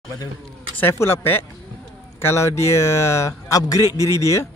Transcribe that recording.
Saiful Apek, kalau dia upgrade diri dia.